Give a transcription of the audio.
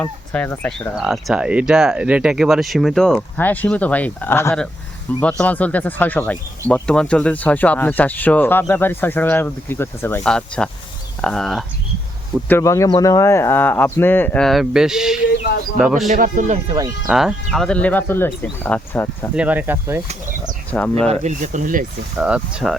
6400 টাকা। আচ্ছা, এটা রেট একেবারে সীমিত? হ্যাঁ, সীমিত ভাই, বাজার বর্তমান চলতেছে 600 ভাই। বর্তমান চলতেছে 600, আপনি 400। সব ব্যাপারই 600 টাকা বিক্রি করতেছে ভাই। আচ্ছা, উত্তরবঙ্গে মনে হয় আপনি বেশ ব্যবসা লেবার তুললে হয়েছে ভাই। হ্যাঁ, আমাদের লেবার তুললে হয়েছে। আচ্ছা আচ্ছা, লেবারের কাজ করে। আচ্ছা, আমরা লেবার বিল বেতন হলে হয়েছে। আচ্ছা।